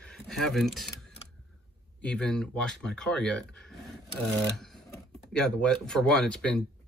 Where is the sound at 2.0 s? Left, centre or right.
Centre.